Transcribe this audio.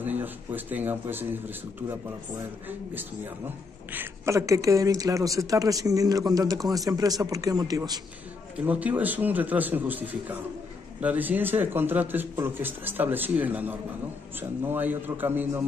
Niños pues tengan pues infraestructura para poder estudiar, ¿no? Para que quede bien claro, ¿se está rescindiendo el contrato con esta empresa? ¿Por qué motivos? El motivo es un retraso injustificado. La rescindencia de contrato es por lo que está establecido en la norma, ¿no? O sea, no hay otro camino.